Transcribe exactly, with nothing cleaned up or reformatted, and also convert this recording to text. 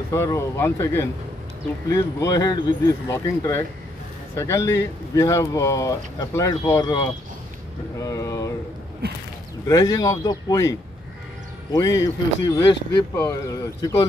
Sir, once again, to please go ahead with this walking track. Secondly, we have uh, applied for uh, uh, dredging of the Poi. Poi, if you see, waist deep uh, Chikholi.